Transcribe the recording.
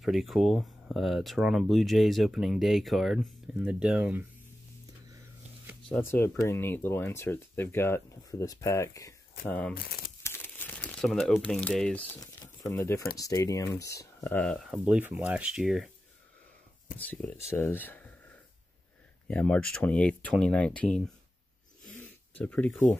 Pretty cool. Toronto Blue Jays opening day card in the dome. So that's a pretty neat little insert that they've got for this pack. Some of the opening days from the different stadiums, I believe from last year. Let's see what it says. Yeah, March 28th, 2019. So pretty cool.